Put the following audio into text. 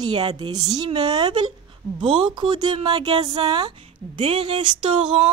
Il y a des immeubles, beaucoup de magasins, des restaurants.